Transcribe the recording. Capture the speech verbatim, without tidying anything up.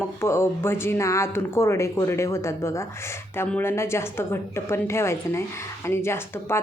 मग प भजी ना आतून कोरडे कोरडे होतात बघा. त्यामुळं ना जास्त घट्ट पण ठेवायचं नाही आणि जास्त पात.